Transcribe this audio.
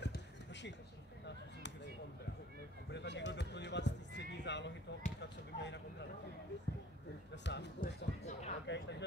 Hoši, si může vzít Ondra. A bude tam někdo doplňovat z té střední zálohy toho kluka, co by měl jinak Ondra. Jde sám. OK, takže.